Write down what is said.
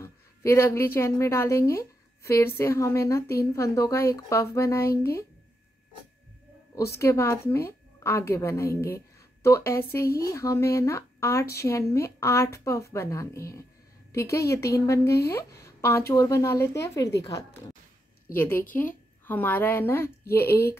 फिर अगली चैन में डालेंगे, फिर से हम है ना 3 फंदों का एक पफ बनाएंगे, उसके बाद में आगे बनाएंगे। तो ऐसे ही हमें ना 8 चैन में 8 पफ बनाने हैं, ठीक है। ये 3 बन गए हैं, 5 और बना लेते हैं, फिर दिखाती हूँ। ये देखिए हमारा है ना ये 1